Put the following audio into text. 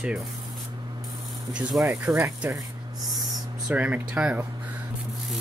Too. Which is why I cracked our ceramic tile. You can see.